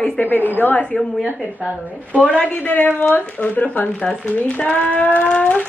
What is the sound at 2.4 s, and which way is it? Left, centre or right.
Speech, left.